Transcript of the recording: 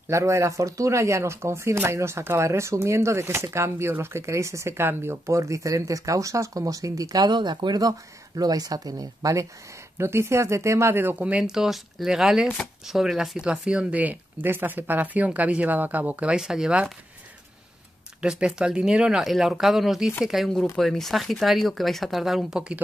La rueda de la fortuna ya nos confirma y nos acaba resumiendo de que ese cambio, los que queréis ese cambio por diferentes causas, como os he indicado, ¿de acuerdo? Lo vais a tener, ¿vale? Noticias de tema de documentos legales sobre la situación de esta separación que habéis llevado a cabo, que vais a llevar. Respecto al dinero, el ahorcado nos dice que hay un grupo de mi Sagitario que vais a tardar un poquito.